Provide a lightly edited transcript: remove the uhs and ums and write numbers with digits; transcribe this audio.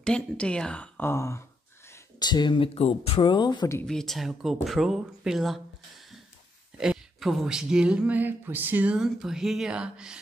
Den der og tømme GoPro, fordi vi tager jo GoPro-billeder på vores hjelme, på siden, på her.